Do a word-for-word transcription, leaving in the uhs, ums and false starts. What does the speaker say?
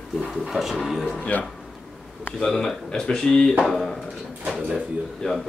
To, to touch her ears. Yeah. She doesn't like, especially uh, The left ear. Yeah.